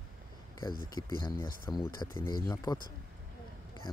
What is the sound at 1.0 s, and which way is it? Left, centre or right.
Speech, centre.